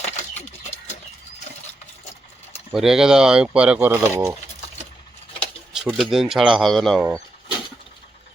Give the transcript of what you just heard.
রেখে দাও, আমি পরে করে দেবো। ছুটির দিন ছাড়া হবে না ও।